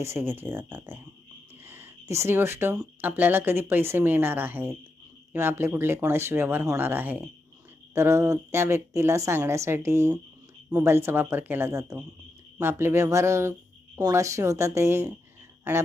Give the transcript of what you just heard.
पैसे घेतले जातात आहे. तिसरी गोष्ट, आपल्याला कधी पैसे मिळणार आहेत किंवा आपले कुठले कोणाशी व्यवहार होणार आहे, तर त्या व्यक्तीला सांगण्यासाठी मोबाईलचा वापर केला जातो. मग आपले व्यवहार कोणाशी होतात ते आणि.